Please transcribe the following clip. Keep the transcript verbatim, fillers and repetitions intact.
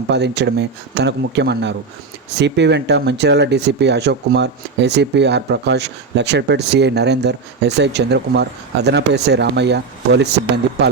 సంపాదించడమే తనకు ముఖ్యమన్నారు. సిపి వెంట Mancherial D C P Ashok Kumar, A C P R Prakash, Luxettipet C I Narender, S I Chandrakumar, అదనపు SI Ramayya, police సిబ్బంది పాల్గొన్నారు.